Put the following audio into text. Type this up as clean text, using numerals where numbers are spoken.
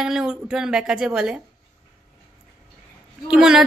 উঠোন বেঁকা যে বলে। কি মনে?